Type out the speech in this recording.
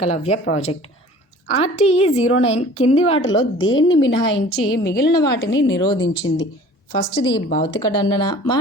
Eklavya project. RTE 09 కింది వాటిలో దేన్ని మినహాయించి మిగిలిన వాటిని నిరోధించింది? ఫస్ట్ది భౌతిక దండన,